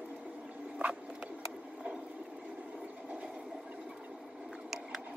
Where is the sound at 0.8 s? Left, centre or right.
Right.